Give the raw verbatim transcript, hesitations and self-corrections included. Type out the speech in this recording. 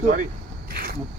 Sorry.